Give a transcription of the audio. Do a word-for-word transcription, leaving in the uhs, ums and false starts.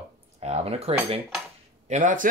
Having a craving. And that's it.